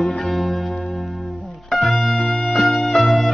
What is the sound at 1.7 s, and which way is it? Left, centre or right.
Music, centre.